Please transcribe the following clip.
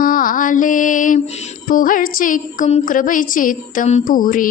புகழ்ச்சிக்கும் கிருபை சித்தம்.